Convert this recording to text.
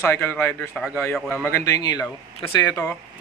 Cycle riders na kagaya ko, maganda yung ilaw. Kasi ito,